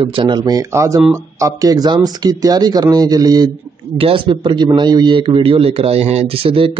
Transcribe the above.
Channel में। आज हम आपके एग्जाम्स की तैयारी करने के लिए गैस पेपर की बनाई हुई एक वीडियो लेकर आए हैं, जिसे देखकर।